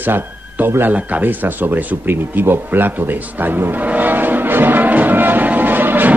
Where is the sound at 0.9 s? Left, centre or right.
Right.